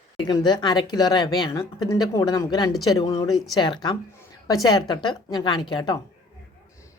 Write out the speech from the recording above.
ഇരിക്കുന്നത് 1/2 കിലോ റവയാണ്. അപ്പോൾ ഇതിന്റെ കൂടെ നമുക്ക് 2 ചെരുവും കൂടി ചേർക്കാം. അപ്പോൾ ചേർത്തിട്ട് ഞാൻ കാണിക്കാം കേട്ടോ.